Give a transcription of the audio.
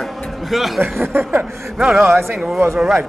No, I think it was all right.